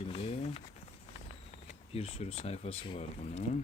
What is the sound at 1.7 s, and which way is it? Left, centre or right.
Speech, left.